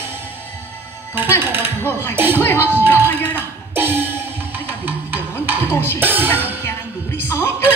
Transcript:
交代予我就好，你开下去啦。系啊啦，你家己伊就讲，讲是你人惊人路你。哦。